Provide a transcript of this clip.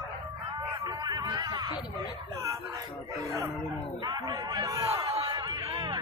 155.